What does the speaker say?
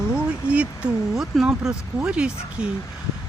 І тут, на Проскурівській,